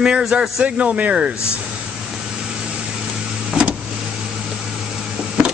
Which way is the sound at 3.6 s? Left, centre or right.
Centre.